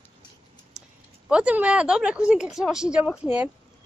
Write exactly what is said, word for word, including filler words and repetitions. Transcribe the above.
Potem moja dobra kuzynka, która właśnie idzie obok mnie.